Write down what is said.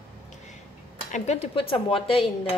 I'm going to put some water in the